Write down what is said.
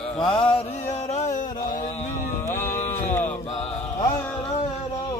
Mwari era era imi. Era era.